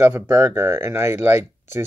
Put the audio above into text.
A burger, and I like to